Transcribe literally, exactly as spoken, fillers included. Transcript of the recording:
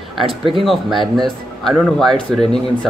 And speaking of madness, I don't know why it's raining in